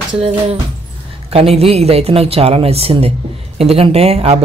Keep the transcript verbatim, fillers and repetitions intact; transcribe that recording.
నచ్చలేదా? కానీ ఇది ఇదైతే నాకు చాలా నచ్చింది. ఎందుకంటే ఆ.